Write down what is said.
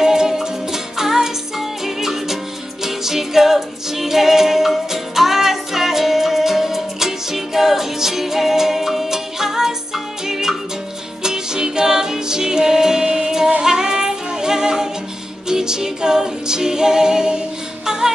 I say, Ichigo Ichie. I say, Ichigo Ichie. I say, Ichigo Ichie. Hey, hey, Ichigo Ichie. I